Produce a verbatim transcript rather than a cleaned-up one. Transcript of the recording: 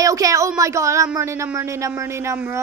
Okay, oh my god, I'm running, I'm running, I'm running, I'm running.